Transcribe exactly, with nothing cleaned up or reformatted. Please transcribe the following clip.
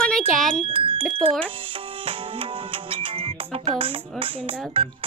One again before. Upon opened up.